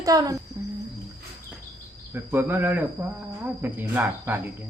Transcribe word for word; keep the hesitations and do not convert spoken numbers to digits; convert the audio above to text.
เก้านั่น ไปเปิดมาแล้วเลยป้าดมันสิลาดป้าดิเดีย